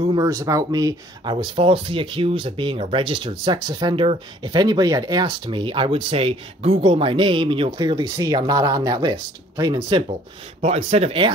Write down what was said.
Rumors about me. I was falsely accused of being a registered sex offender. If anybody had asked me, I would say, Google my name and you'll clearly see I'm not on that list. Plain and simple. But instead of